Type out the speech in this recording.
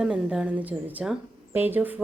എന്താണെന്ന് ചോദിച്ചാൽ page of.